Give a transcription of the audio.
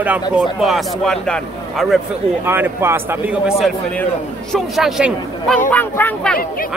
And proud boss, one done. I rep for who on the pastor. Big up yourself, you know. Shung shang shing. Bang bang bang bang.